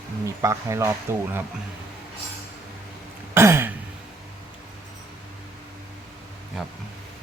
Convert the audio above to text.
มีปลั๊กให้รอบตู้นะครับ ครับ